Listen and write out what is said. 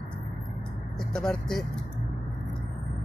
Esta parte.